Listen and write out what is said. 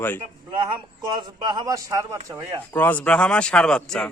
ভাই? এটা ব্রাহ্ম ক্রস ব্রাহ্মা ষাঁড় বাচ্চা ভাইয়া। ক্রস ব্রাহ্মা ষাঁড় বাচ্চা।